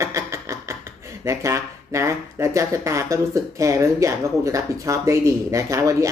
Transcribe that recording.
นะคะนะแล้วเจ้าชะตาก็รู้สึกแคร์แล้วทุกอย่างก็คงจะรับผิดชอบได้ดีนะคะวันนี้